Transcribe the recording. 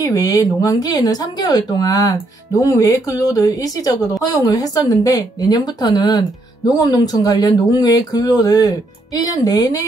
외에 농한기에는 3개월 동안 농외 근로를 일시적으로 허용을 했었는데 내년부터는 농업농촌 관련 농외 근로를 1년 내내